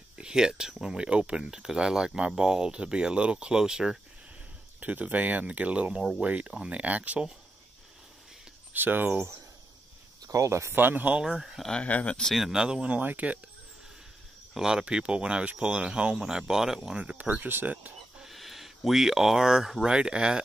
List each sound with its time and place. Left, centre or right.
0.2 s speech: centre
4.7 s speech: right
8.7 s speech: right
10.3 s speech: right
10.7 s speech: right
11.2 s speech: centre
11.8 s speech: left
12.4 s speech: centre
12.6 s speech: centre
12.9 s speech: right
14.5 s speech: centre
17.5 s speech: right
18.2 s a sound: centre
19.8 s speech: centre